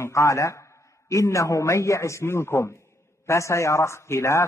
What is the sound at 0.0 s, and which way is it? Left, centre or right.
A man's voice, left.